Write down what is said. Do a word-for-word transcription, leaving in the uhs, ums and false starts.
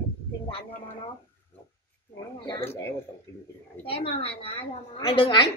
Tình cảm cho mà nó. Anh đừng anh.